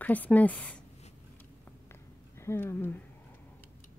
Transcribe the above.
Christmas.